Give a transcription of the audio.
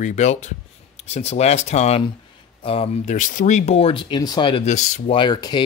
Rebuilt. Since the last time, there's three boards inside of this wire case.